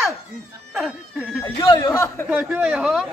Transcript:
ஐயோ ஐயோ.